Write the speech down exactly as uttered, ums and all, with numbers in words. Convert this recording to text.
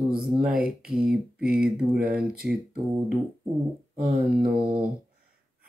Na equipe durante todo o ano.